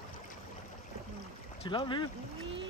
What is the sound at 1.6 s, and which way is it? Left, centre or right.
Speech, centre.